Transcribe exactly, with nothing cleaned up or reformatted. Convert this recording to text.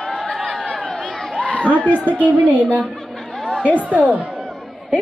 त्यस्तो केही पनि होइन, यस्तो हो।